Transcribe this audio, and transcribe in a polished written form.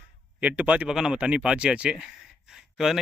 8 பாத்தி பக்கம் நம்ம தண்ணி பாய்ச்சியாச்சு. இப்போ.